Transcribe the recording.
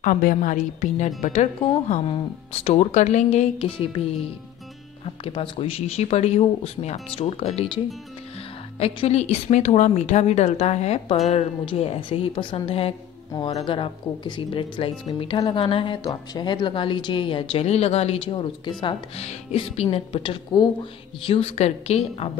अब हमारी peanut butter को हम स्टोर कर लेंगे। किसी भी आपके पास कोई शीशी पड़ी हो उसमें आप स्टोर कर लीजिए। एक्चुअली इसमें थोड़ा मीठा भी डलता है, पर मुझे ऐसे ही पसंद है। और अगर आपको किसी ब्रेड स्लाइस में मीठा लगाना है तो आप शहद लगा लीजिए या जेली लगा लीजिए और उसके साथ इस पीनट बटर को यूज़ करके आप।